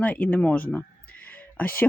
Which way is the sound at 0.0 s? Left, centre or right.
Left.